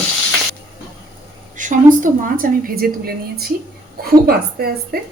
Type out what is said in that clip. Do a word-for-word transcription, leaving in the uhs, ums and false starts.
সমস্ত মাছ আমি ভেজে তুলে নিয়েছি খুব আস্তে আস্তে।